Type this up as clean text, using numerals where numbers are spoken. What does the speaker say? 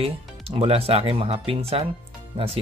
Mula sa aking mga pinsan na si